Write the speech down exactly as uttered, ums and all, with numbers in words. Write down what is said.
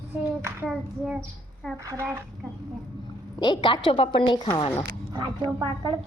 Share કરજે, subscribe કરજે. એ કાચો પાપડ નહીં ખાવાનો. કાચો પાપડ.